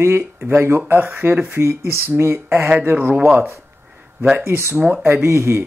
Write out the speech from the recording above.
Ve yuəxxir fi ismi əhədir ruvat ve ismu əbihi.